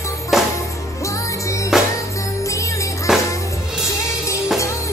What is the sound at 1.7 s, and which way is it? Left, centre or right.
Music, centre.